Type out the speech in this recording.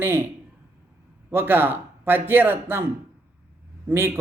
ఒక పద్యరత్నం మీకు.